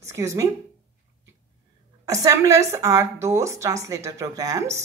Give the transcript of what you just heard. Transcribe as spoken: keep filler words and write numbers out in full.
Excuse me. Assemblers are those translator programs.